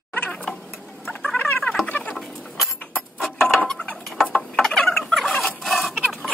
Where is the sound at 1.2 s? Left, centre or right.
Centre.